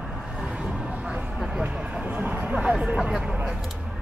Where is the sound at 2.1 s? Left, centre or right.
Right.